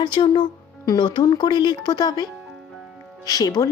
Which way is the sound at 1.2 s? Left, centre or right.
Left.